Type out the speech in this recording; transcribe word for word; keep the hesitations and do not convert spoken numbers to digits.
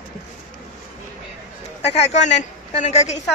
Okay, go on then. Go on and go get yourself.